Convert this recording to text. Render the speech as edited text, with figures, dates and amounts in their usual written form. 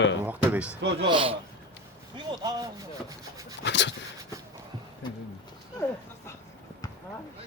너무 확대돼 있어. 좋아 좋아.